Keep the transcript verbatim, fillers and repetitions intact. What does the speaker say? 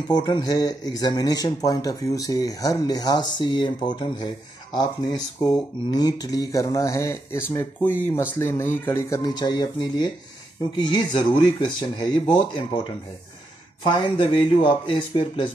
Important है examination point of view से, हर लिहाज से ये इम्पोर्टेंट है। आपने इसको नीटली करना है, इसमें कोई मसले नहीं खड़ी करनी चाहिए अपने लिए, क्योंकि ये ज़रूरी क्वेश्चन है, ये बहुत इंपॉर्टेंट है। Find the value of a square plus।